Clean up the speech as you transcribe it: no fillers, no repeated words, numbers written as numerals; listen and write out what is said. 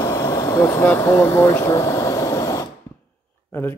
So it's not pulling moisture. And it